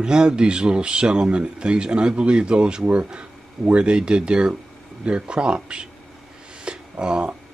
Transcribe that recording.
Have these little settlement things, and I believe those were where they did their crops.